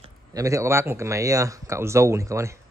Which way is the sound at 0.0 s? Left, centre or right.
Centre.